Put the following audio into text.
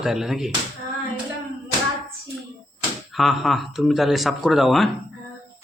তাহলে নাকি? হ্যাঁ, এগুলো মোড়াচ্ছি। হ্যাঁ হ্যাঁ, তুমি তাহলে সাফ করে দাও। হ্যাঁ। হ্যাঁ।